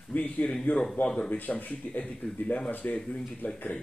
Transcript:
We here in Europe bother with some shitty ethical dilemmas, they are doing it like crazy.